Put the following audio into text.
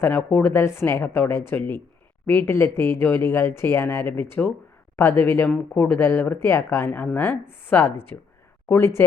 കൂടുതൽ സ്നേഹത്തോടെ ചൊല്ലി. വീട്ടിലെത്തി ജോലികൾ ചെയ്യാൻ ആരംഭിച്ചു. പതിവിലും കൂടുതൽ വൃത്തിയാക്കാൻ അന്ന് സാധിച്ചു. കുളിച്ച്.